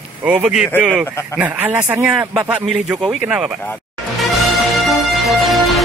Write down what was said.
Oh begitu. Nah, alasannya Bapak milih Jokowi kenapa, Pak?